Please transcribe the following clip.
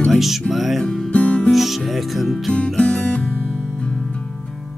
Thy smile was second to none.